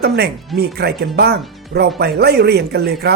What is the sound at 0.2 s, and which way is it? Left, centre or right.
Speech, right.